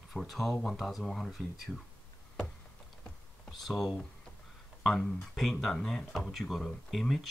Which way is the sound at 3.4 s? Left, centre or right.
Centre.